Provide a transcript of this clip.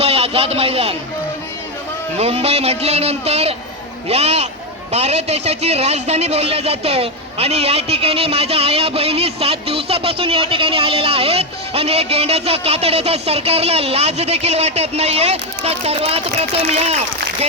आझाद मैदान. मुंबई म्हटल्यानंतर या भारत देशाची राजधानी बोलल्या जातं आणि या ठिकाणी माझ्या आया बहिणी 7 दिवसापासून या ठिकाणी आलेल्या आहेत आणि हे गेंड्याचा कातड्याचा सरकारला लाज देखील वाटत नाहीये. तर सर्वात प्रथम या.